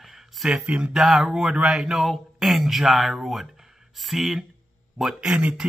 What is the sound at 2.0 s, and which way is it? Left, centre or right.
Speech, centre.